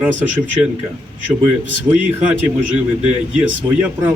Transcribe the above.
Тараса Шевченка, щоби в своїй хаті ми жили, де є своя правда.